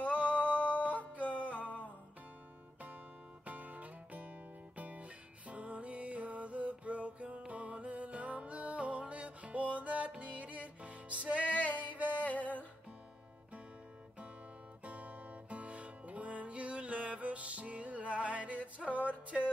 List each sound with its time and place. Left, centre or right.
0.0 s music: left
3.4 s music: right
11.4 s music: left
14.9 s music: right